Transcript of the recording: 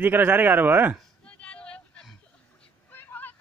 दिदीलाई साह्रै गाह्रो भयो।